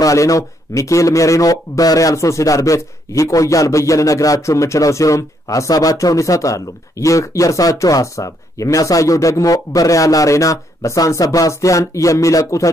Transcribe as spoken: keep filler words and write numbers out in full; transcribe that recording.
ሞራሌ ነው ሚኬል ሜሪኖ በሪያል ሶሲዳድ ቤት ይቆያል ብዬ ልነግራችሁ የምችለው ሲሉም ሀሳባቸውን ይሰጣሉ። ይህ የእርሳቸው ሀሳብ የሚያሳየው ደግሞ በሪያል አሬና በሳን ሰባስቲያን የሚለቁ።